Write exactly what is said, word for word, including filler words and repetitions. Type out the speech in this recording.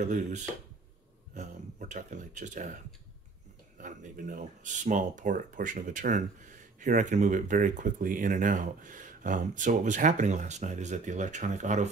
Lose. Um, we're talking like just a, I don't even know, small por- portion of a turn. Here I can move it very quickly in and out. Um, so what was happening last night is that the electronic auto